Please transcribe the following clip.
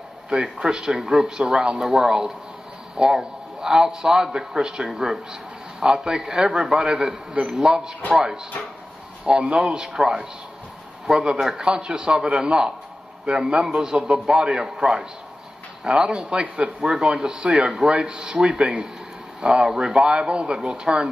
The Christian groups around the world or outside the Christian groups. I think everybody that loves Christ or knows Christ, whether they're conscious of it or not, they're members of the body of Christ. And I don't think that we're going to see a great sweeping revival that will turn